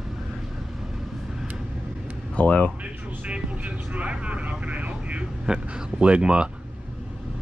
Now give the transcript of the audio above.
Hello? Mitchell Stapleton's driver, how can I help you? Ligma.